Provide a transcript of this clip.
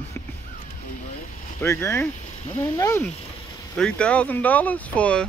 3 grand? 3 grand? That ain't nothing. $3,000 for